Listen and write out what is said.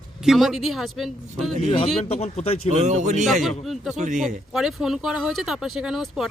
আমার দিদি husband husband তখন কোথায় ছিলেন? ওকে নিয়ে গেছে। তখন পরে ফোন করা হয়েছে, তারপর সেখানে স্পট।